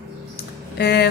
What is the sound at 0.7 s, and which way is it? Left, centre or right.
Speech, left.